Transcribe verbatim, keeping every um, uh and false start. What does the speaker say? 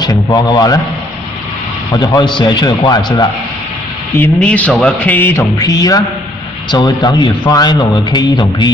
情況嘅話咧，我就可以寫出個關係式啦。Initial 嘅 K 同 P 啦，就會等於 final 嘅 K E 同 P。